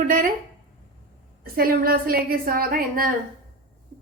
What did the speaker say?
കൂട്ടുകാരെ, സെലൂൺ ബ്ലൗസിലേക്ക് സ്വാഗതം. ഇന്ന്